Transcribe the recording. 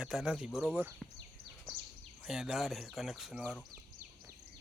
હતા નથી, બરોબર. અહીંયા દાર છે કનેક્શન વાળું.